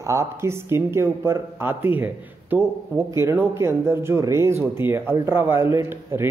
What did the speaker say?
आपकी स्किन के ऊपर आती है तो वो किरणों के अंदर जो रेज होती है, अल्ट्रावायलेट।